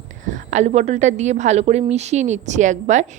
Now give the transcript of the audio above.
আলু পটলটা দিয়ে ভালো করে মিশিয়ে নিচ্ছি একবার।